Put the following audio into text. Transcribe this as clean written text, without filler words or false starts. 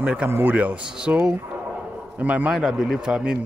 American models. So in my mind, I believe, I mean,